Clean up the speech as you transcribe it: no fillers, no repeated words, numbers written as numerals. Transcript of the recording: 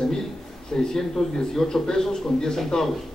1.618 pesos con 10 centavos.